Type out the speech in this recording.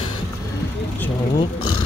Жабык.